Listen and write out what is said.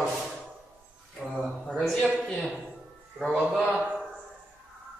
Розетки, провода.